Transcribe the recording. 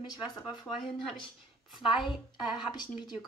Mich was, aber vorhin habe ich ein Video